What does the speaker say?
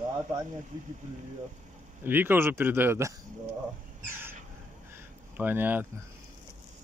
Да, Таня, Вики, привет. Вика уже передает, да? Да. Понятно.